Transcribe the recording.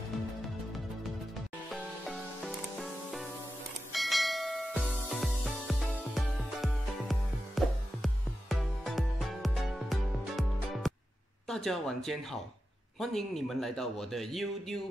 大家晚间好，欢迎你们来到我的 YouTube。